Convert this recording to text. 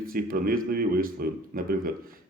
Ці пронизливі вислови, наприклад,